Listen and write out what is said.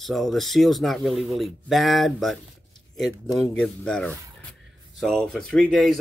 So the seal's not really, really bad, but it don't get better. So for 3 days,